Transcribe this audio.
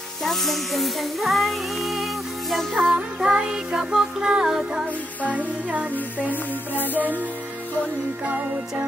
จักมันเป็นจังได อยากถามไทยก็บ่กล้าทำไปยันเป็นประเด็นคนเก่าจะ